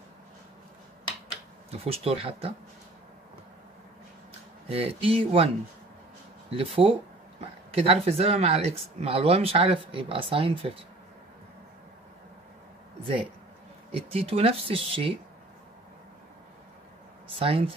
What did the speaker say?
مفيهوش تور حتى. T 1 اللي فوق كده عارف الزاوية مع ال X، مع ال Y مش عارف، يبقى sine 50 زائد ال T 2 نفس الشيء sine.